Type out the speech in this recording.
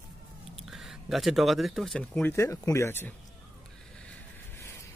গাছের ডগাতে দেখতে পাচ্ছেন কুঁড়িতে কুঁড়ি আছে।